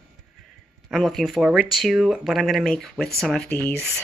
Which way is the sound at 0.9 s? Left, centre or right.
Centre.